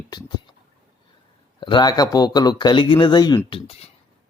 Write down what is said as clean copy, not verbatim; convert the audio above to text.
ఉంటుంది, రాకపోకలు కలిగినదై ఉంటుంది.